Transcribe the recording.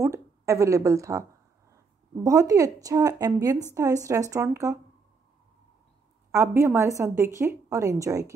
Available था। बहुत ही अच्छा एम्बियंस था इस रेस्टोरेंट का। आप भी हमारे साथ देखिए और एंजॉय कीजिए।